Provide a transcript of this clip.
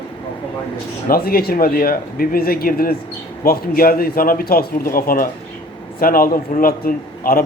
Kafadan geçirmedi. Nasıl geçirmedi ya? Birbirinize girdiniz. Baktım geldi sana bir tas vurdu kafana. Sen aldın fırlattın. Araba.